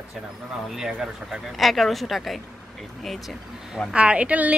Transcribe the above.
আপনারা অনলি 1100 টাকায়। 1100 টাকায়। এই যে, আর এটা।